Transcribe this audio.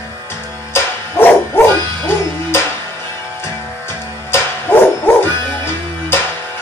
(no speech)